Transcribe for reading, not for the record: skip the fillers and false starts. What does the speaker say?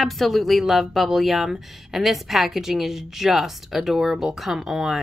Absolutely love Bubbleyum, and this packaging is just adorable. Come on.